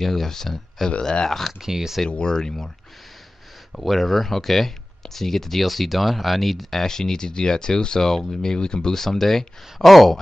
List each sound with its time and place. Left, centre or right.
0.0 s speech: centre
1.6 s speech: centre
2.0 s speech: left
3.7 s speech: centre